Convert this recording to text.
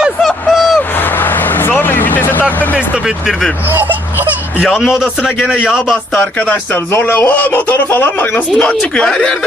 Zorla vitese taktım da stop ettirdim. Yanma odasına gene yağ bastı arkadaşlar. Zorla o motoru falan bak nasıl duman çıkıyor her yerde.